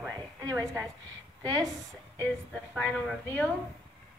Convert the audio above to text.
Anyways, guys, this is the final reveal.